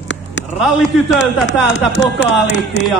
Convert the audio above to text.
Rallitytöltä täältä pokaalit ja